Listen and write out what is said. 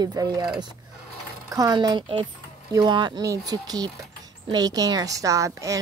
Videos. Comment if you want me to keep making or stop. And